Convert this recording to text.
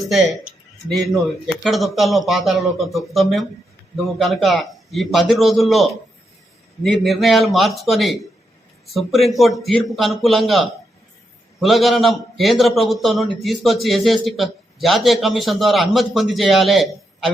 నిన్ను ఎక్కడ తొక్కాలనో పాతాళ లోకం తొక్కుతాం మేము. నువ్వు కనుక ఈ 10 రోజుల్లో నీ నిర్ణయాలు మార్చుకొని సుప్రీంకోర్టు తీర్పుకు అనుకూలంగా కులగణనం కేంద్ర ప్రభుత్వం నుండి తీసుకొచ్చి ఎస్సీ జాతీయ కమిషన్ ద్వారా అనుమతి పొంది చేయాలి.